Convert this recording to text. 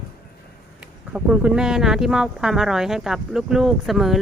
ขอบคุณคุณแม่นะที่มอบความอร่อยให้กับลูกๆเสมอ